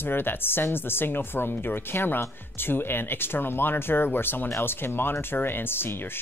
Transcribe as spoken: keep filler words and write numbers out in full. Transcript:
That sends the signal from your camera to an external monitor where someone else can monitor and see your